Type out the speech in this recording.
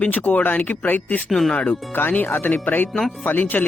తప్పించుకోవడానికి ప్రయత్నిస్తున్నాడు. కానీ అతని ప్రయత్నం ఫలించలేదు.